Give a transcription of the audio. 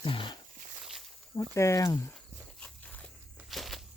มดแดง